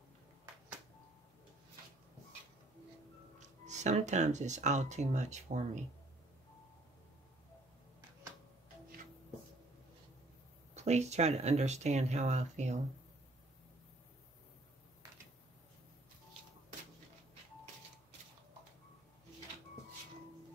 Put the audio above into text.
Sometimes it's all too much for me. Please try to understand how I feel.